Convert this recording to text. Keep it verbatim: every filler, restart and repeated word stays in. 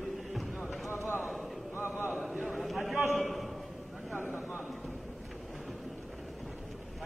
Два балла, два балла. Надежно.